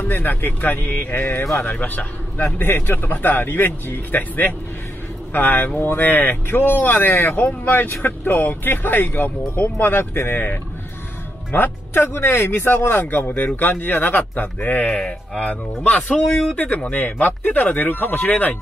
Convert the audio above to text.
念な結果に、まあなりました。なんで、ちょっとまたリベンジ行きたいですね。はい、もうね、今日はね、ほんまにちょっと気配がもうほんまなくてね、全くね、ミサゴなんかも出る感じじゃなかったんで、まあそう言うててもね、待ってたら出るかもしれないん